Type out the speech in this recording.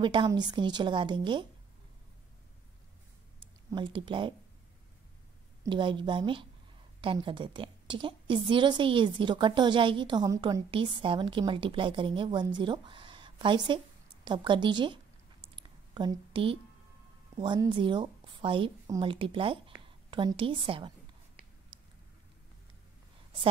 बेटा हम इसके नीचे लगा देंगे multiply divide by में 10 कर देते हैं, ठीक है। इस 0 से ये 0 कट हो जाएगी, तो हम 27 की मल्टीप्लाई करेंगे 105 से। तो अब कर दीजिए 2105 मल्टीप्लाई 27।